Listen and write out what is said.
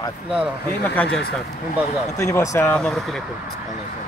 لا لا. من مكان جاي أستاذ؟ من بغداد. اعطيني بوسه، مبروك لكم. الله يسلمك.